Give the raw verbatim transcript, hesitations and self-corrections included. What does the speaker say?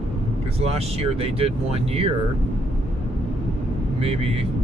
Because last year they did one year, maybe.